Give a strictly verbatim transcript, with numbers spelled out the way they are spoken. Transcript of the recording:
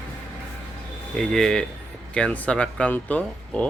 এই যে ক্যান্সার আক্রান্ত ও।